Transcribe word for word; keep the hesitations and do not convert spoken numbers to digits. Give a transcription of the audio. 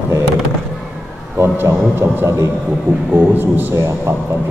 Thể con cháu trong gia đình của cụ cố Giuse Phạm Văn.